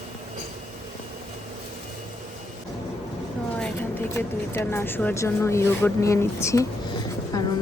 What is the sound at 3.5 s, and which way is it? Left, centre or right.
Speech, centre.